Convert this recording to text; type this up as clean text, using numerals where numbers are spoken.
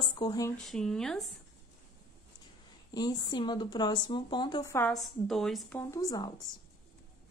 Correntinhas. E em cima do próximo ponto, eu faço 2 pontos altos.